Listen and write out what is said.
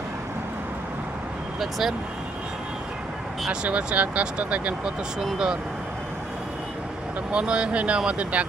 দেখছেন আশেপাশে আকাশটা দেখেন কত সুন্দর। এটা মনে হয় না আমাদের ঢাকা।